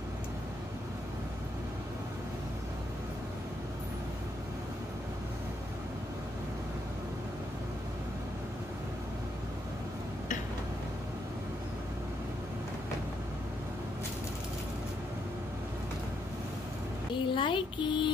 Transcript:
Likey.